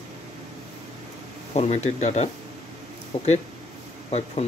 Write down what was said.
Formatted data. Okay, wipe.